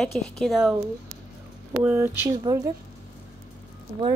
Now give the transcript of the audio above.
فواكه كده و cheese burger.